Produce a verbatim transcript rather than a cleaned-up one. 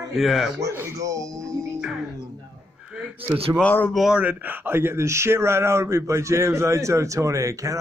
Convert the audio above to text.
Yeah. I want to go. So tomorrow morning, I get the shit right out of me by James Lights Out Tony. I cannot.